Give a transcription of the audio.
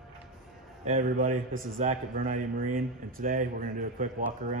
Hey everybody, this is Zach at Verniety Marine, and today we're going to do a quick walk around.